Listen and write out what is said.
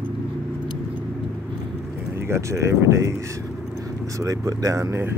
Yeah, you got your everydays. That's what they put down there.